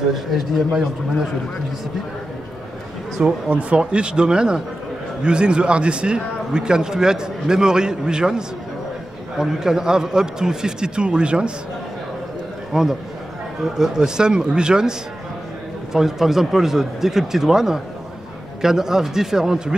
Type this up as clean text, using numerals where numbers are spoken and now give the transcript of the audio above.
HDMI and to manage the HDCP. So for each domain, using the RDC, we can create memory regions, and we can have up to 52 regions. And some regions, for example, the decrypted one, can have different